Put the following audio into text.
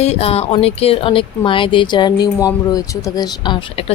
অনেকের অনেক মায়েদের যারা নিউ মম রয়েছে তাদের একটা।